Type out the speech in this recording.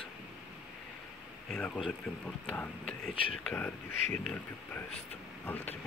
E la cosa più importante è cercare di uscirne al più presto, altrimenti.